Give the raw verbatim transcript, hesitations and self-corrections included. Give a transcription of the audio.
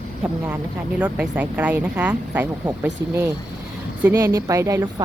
ทำงานนะคะ นี่รถไปสายไกลนะคะ สาย หกสิบหก ไปซิเน่ ซิเน่นี่ไปได้รถไฟ